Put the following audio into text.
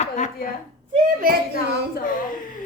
คนละเจีย 11 สาม สอง